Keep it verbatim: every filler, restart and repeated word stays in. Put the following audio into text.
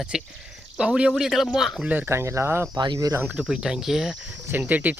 ஓடிய ஓடிய கிளம்புவான். உள்ளே இருக்காங்களா? பாதி பேர் அங்கிட்டு போயிட்டாங்க. செந்தட்டி.